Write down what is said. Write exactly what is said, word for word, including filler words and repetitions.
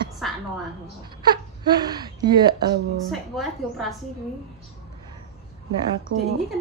Sakno aku. Ya Allah. Sik kowe dioperasi kuwi. Nek aku Di ini kan.